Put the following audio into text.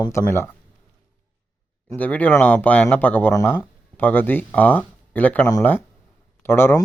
தமிழா. இந்த வீடியோவில் நம்ம என்ன பார்க்க போகிறோன்னா, பகுதி ஆ இலக்கணமில் தொடரும்.